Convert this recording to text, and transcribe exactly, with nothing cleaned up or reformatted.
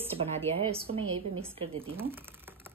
बना दिया है, इसको मैं यहीं पे मिक्स कर देती हूँ।